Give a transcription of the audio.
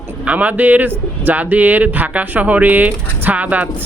আমাদের যাদের ঢাকা শহরে ছাদ আছে।